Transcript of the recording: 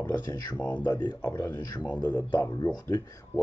Avrasiyanın şimalındadır. Avrasiyanın şimalında da dağ yoxdur.